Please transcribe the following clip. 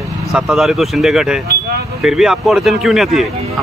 सत्ताधारी तो शिंदे गट है, फिर भी आपको अड़चन क्यों नहीं आती है?